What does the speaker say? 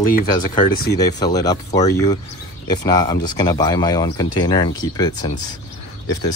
Believe as a courtesy they fill it up for you. If not, I'm just gonna buy my own container and keep it, since if this